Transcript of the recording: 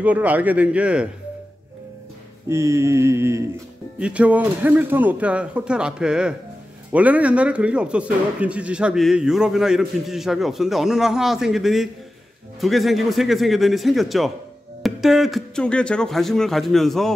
이거를 알게 된 게 이 이태원 해밀턴 호텔 앞에, 원래는 옛날에 그런 게 없었어요. 빈티지 샵이, 유럽이나 이런 빈티지 샵이 없었는데 어느 날 하나 생기더니 두 개 생기고 세 개 생기더니 생겼죠. 그때 그쪽에 제가 관심을 가지면서.